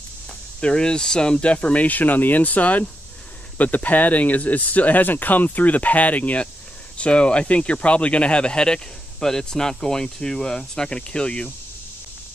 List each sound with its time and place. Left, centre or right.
0.6 s speech: centre
1.4 s speech: left
7.0 s speech: left